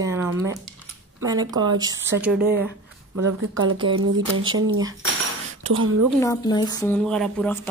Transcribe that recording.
नाम में मैंने कहा आज सैटरडे है, मतलब कि कल अकेडमी की टेंशन नहीं है, तो हम लोग ना अपना फ़ोन वगैरह पूरा हफ्ता।